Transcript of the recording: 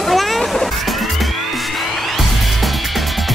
Hola.